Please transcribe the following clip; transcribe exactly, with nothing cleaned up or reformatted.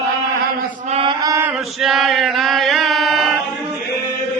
అహమస్మాముష్యాయణాయ.